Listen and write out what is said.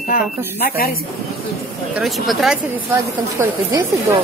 Как алкаши. Короче, потратили с Вадиком сколько? $10?